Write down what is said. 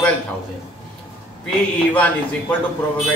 12,000. PE1 is equal to probability.